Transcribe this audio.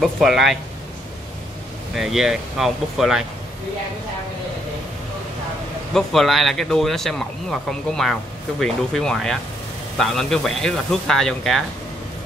Butterfly nè, ghê không? Butterfly. Butterfly là cái đuôi nó sẽ mỏng và không có màu, cái viền đuôi phía ngoài á, tạo nên cái vẻ rất là thước tha cho con cá.